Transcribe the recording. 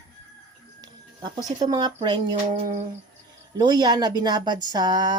Tapos ito mga friend, yung luya na binabad sa